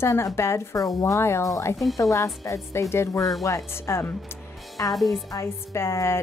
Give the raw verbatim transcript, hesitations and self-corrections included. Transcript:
Done a bed for a while. I think the last beds they did were what? Um, Abby's ice bed.